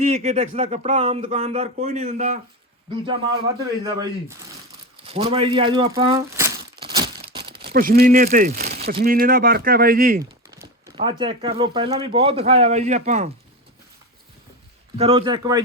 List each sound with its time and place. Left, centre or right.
0.0 s speech: right
3.6 s speech: centre
7.0 s speech: right
10.8 s speech: centre
14.9 s speech: centre